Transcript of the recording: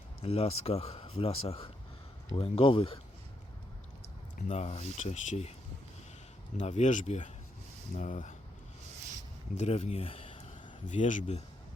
Laskach, w lasach łęgowych, najczęściej na wierzbie, na drewnie wierzby.